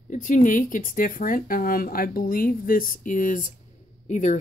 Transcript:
It's unique, it's different. I believe this is either